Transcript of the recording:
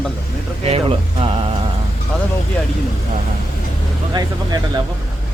ഉണ്ടല്ലോ, metre cable. ആ ആ ആ, അത് നോക്കി അടിക്കുന്നത്. ആ. അപ്പം ഗൈസ്, അപ്പം കേട്ടല്ലോ. അപ്പം.